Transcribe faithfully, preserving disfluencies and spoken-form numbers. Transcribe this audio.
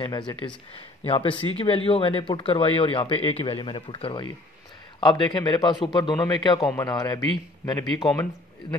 As it is. यहाँ पे सी की वैल्यू मैंने पुट करवाई है और यहाँ पे ए की वैल्यू मैंने पुट करवाई है। आप देखें मेरे पास ऊपर दोनों में क्या कॉमन आ रहा है, बी। मैंने बी कॉमन।